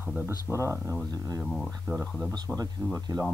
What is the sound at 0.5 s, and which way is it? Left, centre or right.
Speech, right.